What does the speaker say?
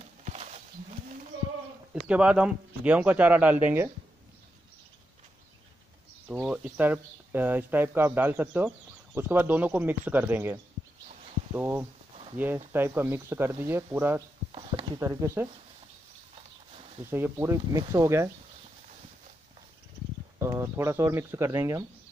इसके बाद हम गेहूं का चारा डाल देंगे। तो इस टाइप का आप डाल सकते हो। उसके बाद दोनों को मिक्स कर देंगे। तो ये इस टाइप का मिक्स कर दीजिए पूरा अच्छी तरीके से, जिससे ये पूरी मिक्स हो गया है। थोड़ा सा और मिक्स कर देंगे हम।